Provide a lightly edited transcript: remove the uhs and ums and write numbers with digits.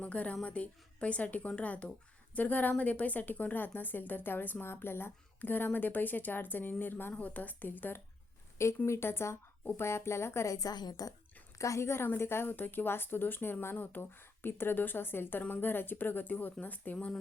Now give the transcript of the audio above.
मग घरामध्ये पैसा टिकून राहतो. जर घरामध्ये पैसा टिकून राहत नसेल तर त्यावेळेस मग आपल्याला घरामध्ये पैशाच्या अडचणी निर्माण होत असतील तर एक मिठाचा उपाय आपल्याला करायचा आहे. आता काही घरामध्ये काय होतं की वास्तुदोष निर्माण होतो, पितृदोष असेल तर मग घराची प्रगती होत नसते. म्हणून.